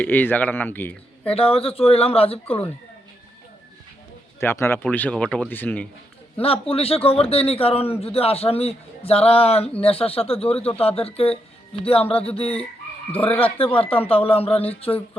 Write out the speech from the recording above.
এই জায়গাটার নাম কি? এটা হচ্ছে চড়িলাম রাজীব কলোনি। তো আপনারা পুলিশে খবর টবর দিচ্ছেন নি? না, পুলিশে খবর দেয়নি, কারণ যদি আসামি যারা নেশার সাথে জড়িত তাদেরকে যদি আমরা ধরে রাখতে পারতাম তাহলে আমরা নিশ্চয়ই।